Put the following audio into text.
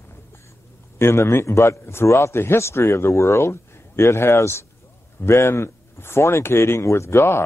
But throughout the history of the world, it has been fornicating with God.